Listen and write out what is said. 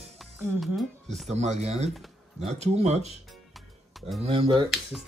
Sister Maggie on it. Not too much. And remember, Sister